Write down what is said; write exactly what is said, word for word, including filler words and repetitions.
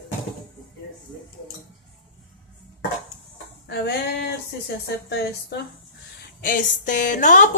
A ver si se acepta esto. Este, no,